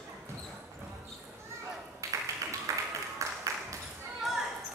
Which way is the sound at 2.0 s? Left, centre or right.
Right.